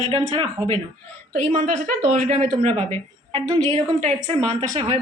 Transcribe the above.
গ্রাম ছাড়া হবে না। তো এই মান্তাসাটা 10 গ্রামে তোমরা পাবে। একদম যেই রকম টাইপসের মান্তাসা হয়।